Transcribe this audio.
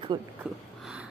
Likod ko.